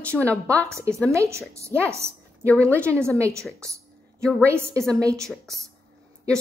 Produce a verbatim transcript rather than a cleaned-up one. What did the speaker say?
You in a box is the matrix. Yes, your religion is a matrix. Your race is a matrix. Your